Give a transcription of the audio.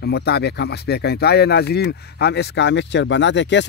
मुताबिक हम स्प्रे करें। तो आइए नाज़रीन, हम इसका मिक्सचर बनाते हैं। कैसे।